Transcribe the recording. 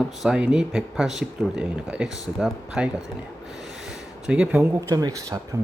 사인이 180도로 되어 0이니까 x가 파이가 되네요. 자, 이게 변곡점 x 좌표.